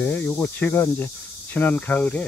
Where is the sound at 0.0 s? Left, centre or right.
Centre.